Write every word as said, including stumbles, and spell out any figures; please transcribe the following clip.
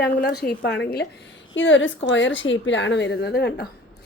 Rectangular ഷേപ്പാണെങ്കിൽ ഇതൊരു square ഷേപ്പിലാണ് വരുന്നത് കണ്ടോ.